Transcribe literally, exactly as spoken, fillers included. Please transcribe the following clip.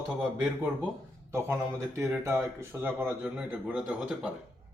অথবা বের করব, তখন আমাদের ট্রেটা একটু সোজা করার জন্য এটা ঘোরাতে হতে পারে।